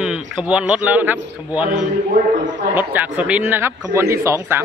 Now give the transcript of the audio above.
ขบวนรถแล้วนะครับ ขบวน รถจากสุรินทร์นะครับ ขบวนที่